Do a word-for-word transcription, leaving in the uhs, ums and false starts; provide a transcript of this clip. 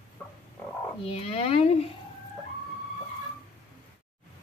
Yan.